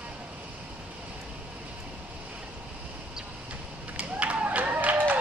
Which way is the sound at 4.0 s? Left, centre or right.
Right.